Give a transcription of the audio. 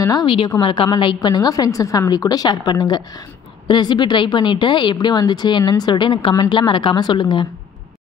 வீடியோக்கு மறக்காமல் லைக் பண்ணுங்கள், friends and family கூட ஷேர் பண்ணுங்கள். ரெசிபி ட்ரை பண்ணிவிட்டு எப்படி வந்துச்சு என்னன்னு சொல்லிட்டு எனக்கு கமெண்ட்டில் மறக்காமல் சொல்லுங்கள்.